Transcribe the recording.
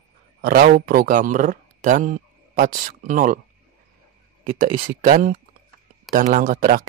Raw programmer dan patch 0. Kita isikan, dan langkah terakhir.